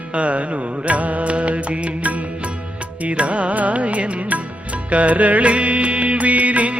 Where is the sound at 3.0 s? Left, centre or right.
Right.